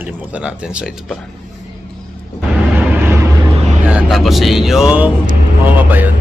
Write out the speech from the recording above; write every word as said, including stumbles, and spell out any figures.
Kalimutan natin. So ito pa. Yan, tapos yun yung M O A ba yun?